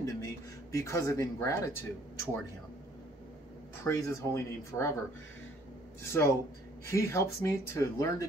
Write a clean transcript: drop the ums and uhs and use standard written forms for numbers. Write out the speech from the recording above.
To me because of ingratitude toward him. Praise his holy name forever. So he helps me to learn to